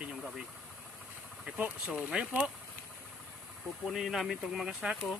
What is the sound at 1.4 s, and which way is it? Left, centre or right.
Speech, centre.